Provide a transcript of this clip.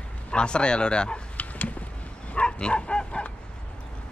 Maser ya lur ya. Nih.